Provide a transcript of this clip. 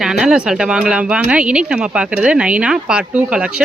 Channel அசால்ட்டாக வாங்கலாம் வாங்க. இன்னைக்கு நம்ம பார்க்குறது நைனா பார்ட் 2 கலெக்ஷன்.